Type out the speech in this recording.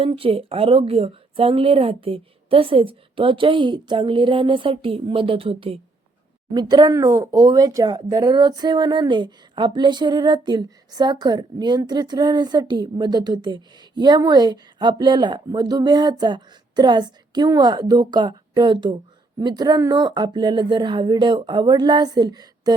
चे आरोग्य चांगले राहते, तसेच त्वचाही चांगली राहण्यासाठी मदत होते. मित्रांनो, ओव्याच्या दररोज सेवनाने आपल्या शरीरातील साखर नियंत्रित राहण्यासाठी मदत होते. यामुळे आपल्याला मधुमेहाचा त्रास किंवा धोका टळतो. मित्रांनो, आपल्याला जर हा व्हिडिओ आवडला असेल तर.